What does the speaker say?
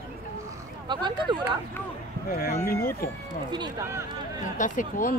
Ma quanto dura? Un minuto. No. Finita. 30 secondi.